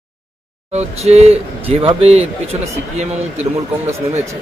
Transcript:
হচ্ছে যেভাবে এর পেছনে সিপিএম এবং তৃণমূল কংগ্রেস নেমেছে।